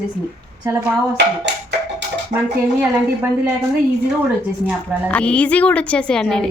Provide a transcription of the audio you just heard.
చాలా బాగా వస్తుంది. మనకేమీ ఎలాంటి ఇబ్బంది లేకుండా ఈజీగా కూడా వచ్చేసినాయి అప్పుడు అలా. ఈజీగా కూడా వచ్చేసాయి అన్ని.